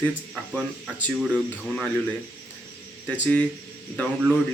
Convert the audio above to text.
तेच आपण आजची व्हिडिओ घेऊन आलेलो आहे. त्याची डाउनलोड.